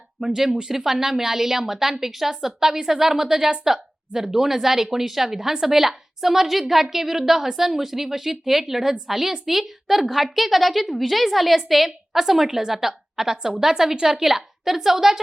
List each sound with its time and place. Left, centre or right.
0.2 s a woman's voice: centre
14.3 s a woman's voice: centre